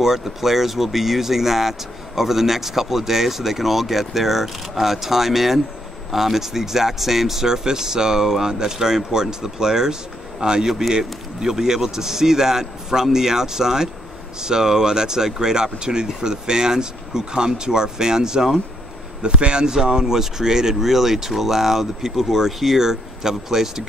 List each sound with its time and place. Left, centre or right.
0.0 s speech: centre; by 10.7 s right
10.7 s speech: centre